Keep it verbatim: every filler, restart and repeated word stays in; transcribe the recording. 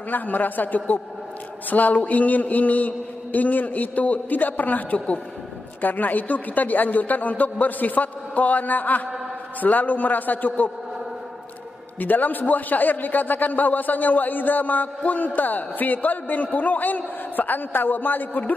Pernah merasa cukup. Selalu ingin ini, ingin itu, tidak pernah cukup. Karena itu kita dianjurkan untuk bersifat qanaah, selalu merasa cukup. Di dalam sebuah syair dikatakan bahwasanya wa idza ma kunta fi qalbin kunu'in fa anta wa malikud.